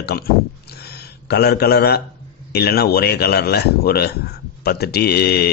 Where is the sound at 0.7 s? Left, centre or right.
Left.